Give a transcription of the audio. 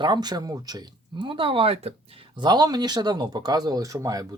Трамп ще мовчить. Ну, давайте. Загалом мені ще давно показували, що має бути.